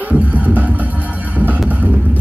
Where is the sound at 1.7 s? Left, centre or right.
Right.